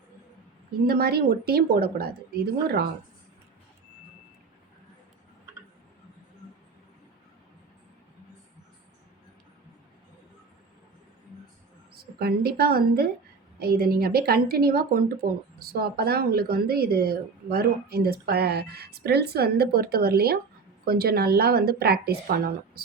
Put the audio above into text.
இந்த மாதிரி ஒட்டியும் போடக்கூடாது, இதுவும் ராங். ஸோ கண்டிப்பாக வந்து இதை நீங்கள் அப்படியே கண்டினியூவாக கொண்டு போகணும். ஸோ அப்போ தான் உங்களுக்கு வந்து இது வரும். இந்த ஸ்ப்ரில்ஸ் வந்து பொறுத்தவரையிலையும் கொஞ்சம் நல்லா வந்து ப்ராக்டிஸ் பண்ணணும்.